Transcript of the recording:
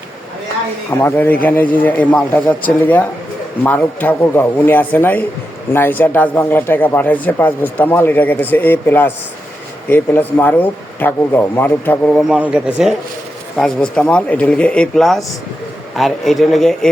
আমাদের এখানে যে এই মালটা যাচ্ছে লিগা মারুফ ঠাকুরগাঁও, উনি আসে নাই, নাইসা ডাচ বাংলা টাকা পাঠাইছে 5 বস্তা মাল। এটা গেতেছে A plus, A plus Maruf Thakurgaon, Maruf Thakurgaon মাল গেতেছে 5 বস্তা মাল। এটা লিগে এ প্লাস, আর এটা লিগে।